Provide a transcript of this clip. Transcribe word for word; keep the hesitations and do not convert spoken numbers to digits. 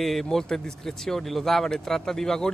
Molte indiscrezioni lo davano in trattativa con